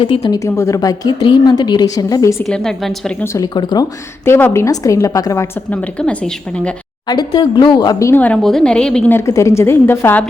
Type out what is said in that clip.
99 ரூபாய்க்கு 3 month டியூரேஷனில் பேசிக்லேருந்து advance வரைக்கும் சொல்லிக் கொடுக்குறோம். தேவை அப்படின்னா ஸ்க்ரீனில் பார்க்குற வாட்ஸ்அப் நம்பருக்கு மெசேஜ் பண்ணுங்கள். அடுத்து க்ளூ அப்படின்னு வரும்போது நிறைய பிகினருக்கு தெரிஞ்சது இந்த ஃபேப்ரிக்.